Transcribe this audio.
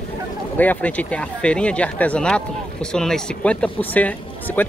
Logo aí à frente tem a feirinha de artesanato, funcionando aí 50%